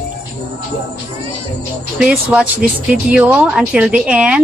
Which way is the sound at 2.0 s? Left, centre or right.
Centre.